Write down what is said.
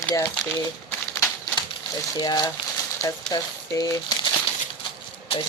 છે, પછી આ ખસખસ છે. પછી.